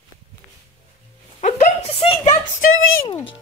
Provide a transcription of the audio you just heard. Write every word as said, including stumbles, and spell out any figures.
I'm going to see Dad's doing!